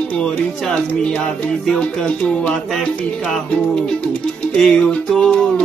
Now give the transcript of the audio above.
Corinthians, minha vida, eu canto até ficar rouco. Eu tô.